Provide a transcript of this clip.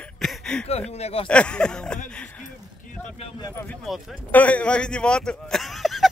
Nunca vi um negócio daquele, não. Ele disse que tapear a mulher pra vir de moto, né? Vai vir de moto.